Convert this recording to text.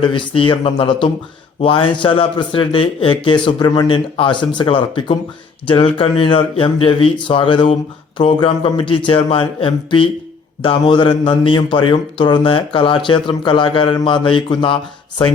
വിശദീകരണം നടത്തും. വായനശാല president AK Subramanian ആശംസകൾ അർപ്പിക്കും. General convener M Ravi സ്വാഗതവും programme committee chairman MP Damodaran നന്ദിയും പറയും. തുടർന്ന് കലാക്ഷേത്രം കലാകാരന്മാർ നയിക്കുന്ന.